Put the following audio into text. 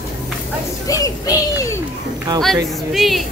I'm speed. How crazy is this?